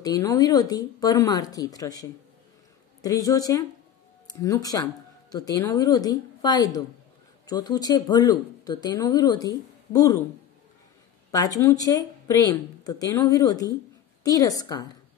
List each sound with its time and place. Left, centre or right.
0.0 s speech: centre
11.3 s speech: centre